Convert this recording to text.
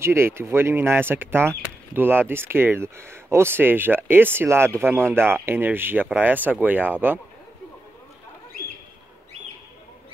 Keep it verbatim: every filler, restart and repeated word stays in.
Direito e vou eliminar essa que tá do lado esquerdo. Ou seja, esse lado vai mandar energia para essa goiaba.